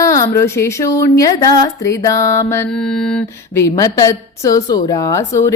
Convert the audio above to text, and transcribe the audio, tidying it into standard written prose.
ऋषिशून्यदास्त्रिदामन् विमतत्सु सुरासुरे।